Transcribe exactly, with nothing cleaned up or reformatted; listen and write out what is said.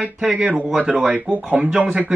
하이텍의 로고가 들어가 있고 검정색.